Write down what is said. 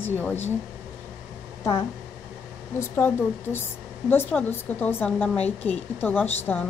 De hoje, tá? Dos produtos, dois produtos que eu tô usando da Mary Kay e tô gostando.